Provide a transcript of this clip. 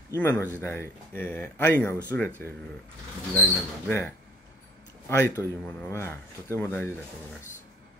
今の時代、愛が薄れている時代なので、愛というものはとても大事だと思います。